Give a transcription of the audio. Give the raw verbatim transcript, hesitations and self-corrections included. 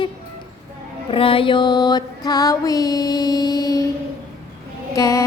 ประโยชน์ทวี แก่